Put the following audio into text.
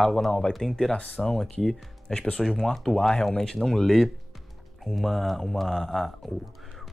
Não, vai ter interação aqui, as pessoas vão atuar realmente, não ler.